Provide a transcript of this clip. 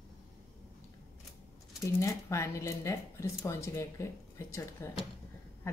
പിന്നെ വാനിലന്റെ ഒരു sponge cake വെച്ചെടുത്തത്.